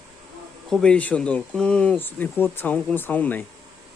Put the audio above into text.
খুবই সুন্দর, কোনো নিখুঁত সাউন্ড, কোনো সাউন্ড নাই।